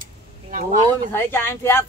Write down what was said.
Ôi, mình thấy cha anh phép.